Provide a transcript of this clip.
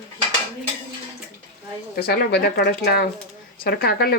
તો ચાલો, બધા કળશલા સરખા કરી લે.